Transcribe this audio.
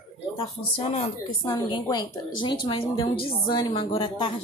Tá funcionando, porque senão ninguém aguenta. Gente, mas me deu um desânimo agora à tarde.